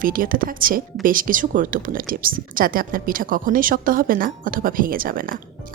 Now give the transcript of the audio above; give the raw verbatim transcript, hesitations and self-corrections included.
ভিডিওতে থাকছে বেশ কিছু গুরুত্বপূর্ণ টিপস, যাতে আপনার পিঠা কখনোই শক্ত হবে না অথবা ভেঙে যাবে না।